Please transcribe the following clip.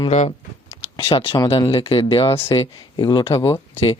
আমরা 7 সমাধান লিখে দেওয়া আছে, এগুলো উঠাবো যে।